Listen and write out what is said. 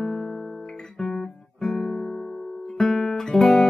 (no speech)